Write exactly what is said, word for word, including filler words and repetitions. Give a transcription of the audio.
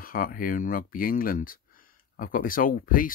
Hut here in Rugby, England. I've got this old piece.